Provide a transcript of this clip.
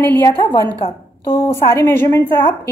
मैंने लिया था 1 कप। तो सारे मेजरमेंट्स आप